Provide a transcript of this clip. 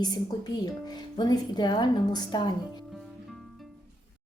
8 копійок. Вони в ідеальному стані.